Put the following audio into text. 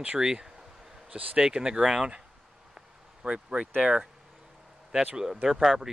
Tree, there's a stake in the ground right there. That's where their property.